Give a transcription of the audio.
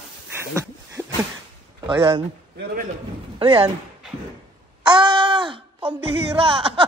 O, ayan. Ano yan? Ah! Pambihira!